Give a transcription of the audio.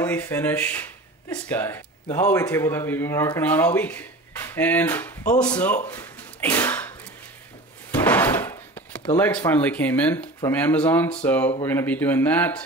Finally finish this guy, the hallway table that we've been working on all week. And also, the legs finally came in from Amazon, so we're gonna be doing that.